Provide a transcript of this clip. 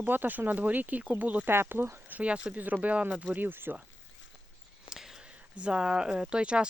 Робота, що на дворі кілько було тепло, що я собі зробила на дворі все. За той час,